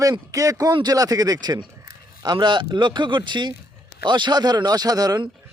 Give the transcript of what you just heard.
কে কোন জেলা থেকে দেখছেন? আমরা লক্ষ্য করছি অসাধারণ অসাধারণ।